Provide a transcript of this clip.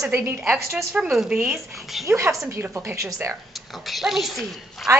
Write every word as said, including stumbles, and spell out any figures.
So they need extras for movies. Okay. You have some beautiful pictures there. Okay. Let me see. I